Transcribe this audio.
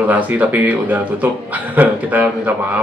Konsultasi tapi udah tutup. Kita minta maaf.